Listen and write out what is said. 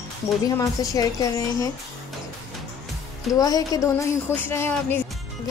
वो भी हम आपसे शेयर कर रहे हैं। दुआ है कि दोनों ही खुश रहें और अपनी।